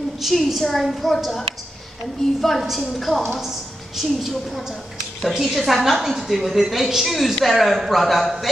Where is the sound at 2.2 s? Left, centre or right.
Centre.